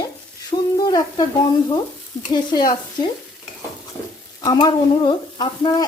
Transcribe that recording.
সুন্দর একটা গন্ধ ভেসে আসছে। আমার অনুরোধ, আপনারা